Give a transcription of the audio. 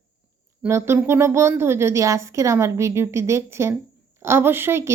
নতুন কোনো বন্ধু যদি আজকের আমার ভিডিওটি দেখছেন, অবশ্যই।